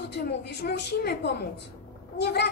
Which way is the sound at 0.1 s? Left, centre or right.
Left.